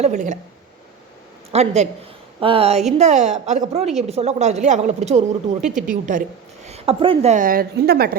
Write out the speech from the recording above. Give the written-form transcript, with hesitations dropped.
விழுகலை. And then அதுக்கப்புறம் நீங்கள் இப்படி சொல்லக்கூடாதுன்னு சொல்லி அவங்கள பிடிச்சி ஒரு உருட்டு உருட்டி திட்டி விட்டார். அப்புறம் இந்த மேட்ரு.